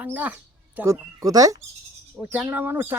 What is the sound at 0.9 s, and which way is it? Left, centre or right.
Speech, right.